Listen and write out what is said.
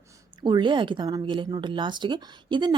ಉಳ್ಳಿ ಆಗಿದಾವೆ ನಮಗೆ ಇಲ್ಲಿ ನೋಡಿರಿ ಲಾಸ್ಟಿಗೆ. ಇದನ್ನು.